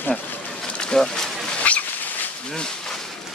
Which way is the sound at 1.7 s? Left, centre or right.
Left.